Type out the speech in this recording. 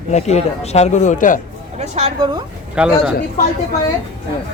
নাকি এটা ষাঁড় গরু? ওটা এটা ষাঁড় গরু। কালোটা। কেউ যদি পালতে পারে।